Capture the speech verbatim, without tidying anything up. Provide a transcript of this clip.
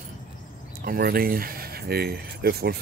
I'm running a F one.